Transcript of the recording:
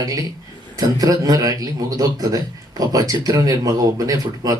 ಆಗಲಿ ತಂತ್ರಜ್ಞರಾಗಲಿ ಮುಗಿದೋಗ್ತದೆ. ಪಾಪ ಚಿತ್ರ ನಿರ್ಮಾಪಕ ಒಬ್ಬನೇ ಫುಟ್ಪಾತ್.